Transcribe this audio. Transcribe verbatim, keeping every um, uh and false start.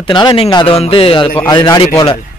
அதனால நீங்கள் அதை வந்து அது அது நாடி போல.